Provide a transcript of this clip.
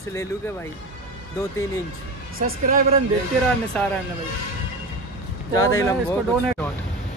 ले लूँ के भाई 2-3 इंच। सब्सक्राइबर देते रहा निसारा ने भाई, ज्यादा ही लंबा इसको डोनेट।